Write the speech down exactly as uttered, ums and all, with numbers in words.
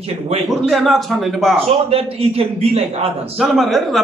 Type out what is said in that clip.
Can work Gore le yena a tshwane le batho. So that he can be like others. Jale mara ge re.